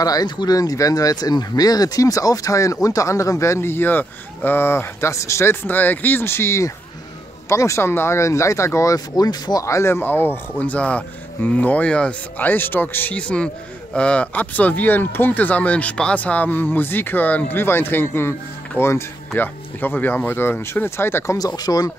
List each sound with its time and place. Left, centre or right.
0.0 s speech: left
9.7 s speech: left
10.6 s speech: centre
12.4 s speech: left
19.3 s speech: left
21.4 s speech: left